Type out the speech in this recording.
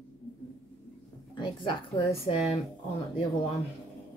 And exactly the same on the other one.